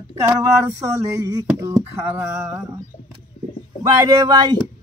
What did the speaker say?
কারবার চলে একটু খারাপ। বাইরে ভাই।